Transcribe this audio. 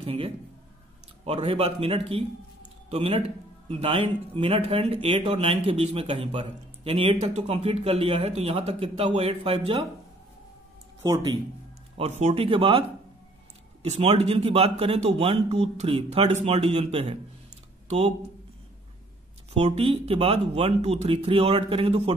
लिखेंगे। और रही बात मिनट की, तो minute 9, minute hand 8 और 9 के बीच में कहीं पर है, यानी 8 तक तो कंप्लीट कर लिया है, तो यहां तक कितना हुआ, 8 5 जा 40, और 40 के बाद स्मॉल डिवीजन की बात करें तो 1 2 3 third small division पे है, तो 40 के बाद 1 2 3 3 और ऐड करेंगे तो।